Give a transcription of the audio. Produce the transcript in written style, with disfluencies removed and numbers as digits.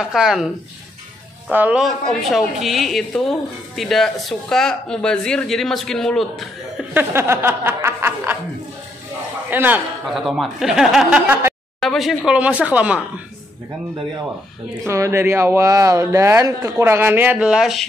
Makan. Kalau Om Syauki itu tidak suka mubazir, jadi masukin mulut. Enak. Rasa tomat. Apa chef kalau masak lama? Ya kan dari awal. Oh, dari awal. Dan kekurangannya adalah.